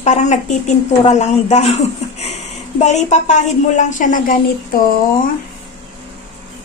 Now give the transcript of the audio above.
Parang nagpipintura lang daw. Bali, papahid mo lang siya na ganito.